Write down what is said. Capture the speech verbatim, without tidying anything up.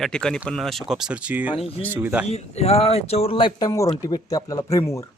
या ठिकाणी पण शॉक ॲब्सॉर्बरची आणि ही सुविधा आहे. ही- ह्या ह्याच्यावर life time warranty भेटते आपल्याला फ्रेमवर.